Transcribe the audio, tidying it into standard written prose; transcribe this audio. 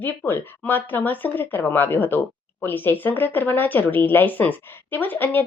વિપુલ માત્રામાં સંગ્રહ કરવામાં આવ્યો હતો. પોલીસે સંગ્રહ કરવાના જરૂરી લાયસન્સ તેમજ અન્ય